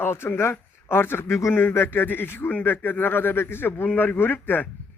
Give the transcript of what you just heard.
Altında artık bir gün mü bekledi, 2 gün mü bekledi, ne kadar beklediyse bunları görüp de.